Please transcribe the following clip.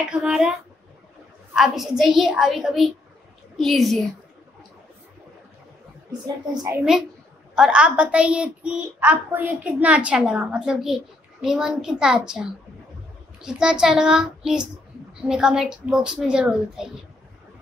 हमारा, आप इसे जाइए अभी कभी लीजिए, इसे रखते हैं साइड में। और आप बताइए कि आपको ये कितना अच्छा लगा, मतलब कि विमान कितना अच्छा लगा, प्लीज़ हमें कमेंट बॉक्स में ज़रूर बताइए।